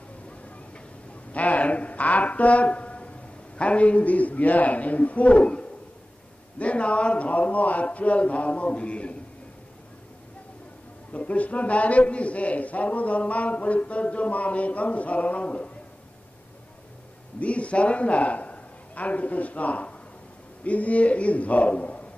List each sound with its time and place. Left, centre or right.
1.3 s a man's voice: left
11.1 s a man's voice: left
17.4 s a man's voice: left